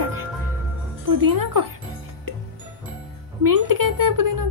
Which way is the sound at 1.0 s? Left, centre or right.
Right.